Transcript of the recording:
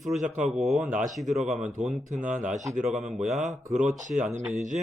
If로 시작하고 not이 들어가면, don't나 not이 들어가면 뭐야? 그렇지 않으면이지.